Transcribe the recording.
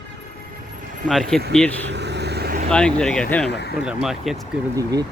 Market 1 aynı güzel geldi. Hemen bak burada market görüldüğü gibi.